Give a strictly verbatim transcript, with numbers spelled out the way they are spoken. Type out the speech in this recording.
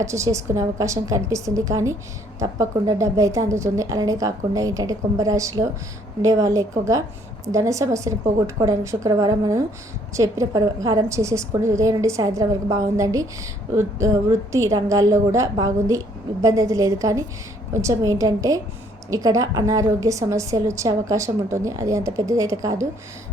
ఖర్చు చేసుకునే అవకాశం కనిపిస్తుంది. కానీ తప్పకుండా డబ్బు అయితే అందుతుంది. అలానే కాకుండా ఏంటంటే కుంభరాశిలో ఉండే వాళ్ళు ఎక్కువగా ధన సమస్యను పోగొట్టుకోవడానికి శుక్రవారం మనం చెప్పిన పరిహారం చేసేసుకుని ఉదయం నుండి సాయంత్రం వరకు బాగుందండి. వృత్తి రంగాల్లో కూడా బాగుంది, ఇబ్బంది అయితే లేదు. కానీ కొంచెం ఏంటంటే ఇక్కడ అనారోగ్య సమస్యలు వచ్చే అవకాశం ఉంటుంది. అది అంత పెద్దదైతే కాదు.